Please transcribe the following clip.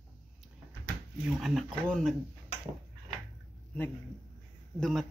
Yung anak ko dumating.